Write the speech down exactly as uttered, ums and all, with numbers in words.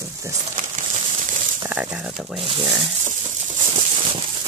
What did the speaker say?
Move this bag out of the way here.